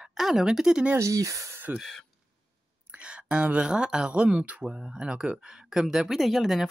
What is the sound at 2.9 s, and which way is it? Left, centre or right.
Speech, right.